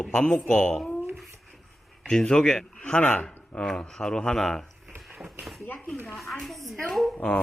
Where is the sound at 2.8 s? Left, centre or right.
Left; by 4.7 s centre.